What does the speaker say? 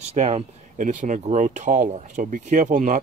Stem, and it's going to grow taller. So be careful not